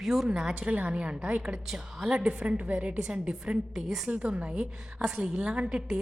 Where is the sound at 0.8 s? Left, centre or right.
Right.